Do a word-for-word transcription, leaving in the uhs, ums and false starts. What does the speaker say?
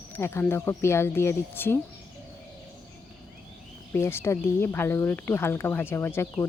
এখন দেখো পেঁয়াজ দিয়ে দিচ্ছি। পেঁয়াজটা দিয়ে ভালো করে একটু হালকা ভাজা ভাজা করে।